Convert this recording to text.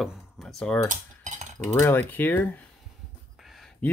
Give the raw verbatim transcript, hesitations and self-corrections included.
That's our relic here.